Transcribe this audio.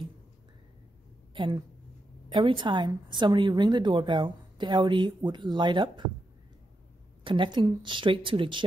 And every time somebody ring the doorbell, the LED would light up, connecting straight to the chip.